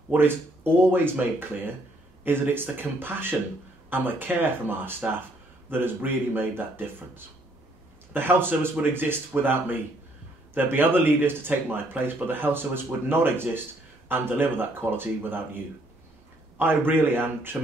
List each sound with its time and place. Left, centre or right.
0.1 s speech: right